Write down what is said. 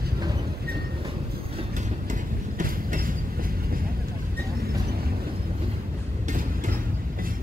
(no speech)